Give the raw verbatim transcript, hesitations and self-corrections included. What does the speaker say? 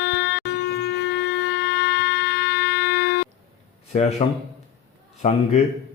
ശേഷം ശംഖ്.